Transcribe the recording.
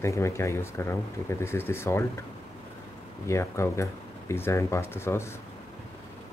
हैं कि मैं क्या यूज़ कर रहा हूँ, ठीक है। This is the salt, ये आपका हो गया pizza and pasta sauce.